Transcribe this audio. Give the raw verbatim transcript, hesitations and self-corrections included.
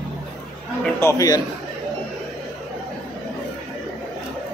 Toffee है।